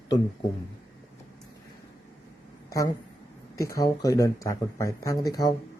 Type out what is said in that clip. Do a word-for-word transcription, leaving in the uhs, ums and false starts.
ตุลกุม ทั้ง ที่เขาเคยเดินจากคนไป ทั้งที่เขา